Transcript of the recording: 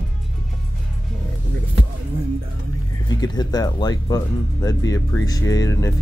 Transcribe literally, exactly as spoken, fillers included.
All right, we're gonna follow him down here. If you could hit that like button, that'd be appreciated. And if